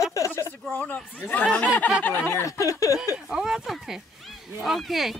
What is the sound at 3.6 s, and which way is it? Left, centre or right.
Speech, centre.